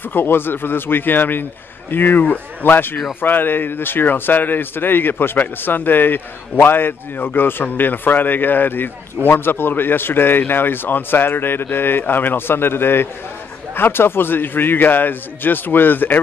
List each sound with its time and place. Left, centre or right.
0.1 s speech: left